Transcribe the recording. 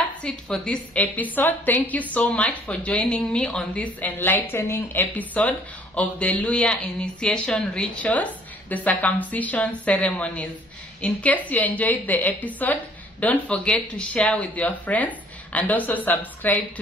That's it for this episode. Thank you so much for joining me on this enlightening episode of the Luyia initiation rituals, the circumcision ceremonies. In case you enjoyed the episode, don't forget to share with your friends and also subscribe to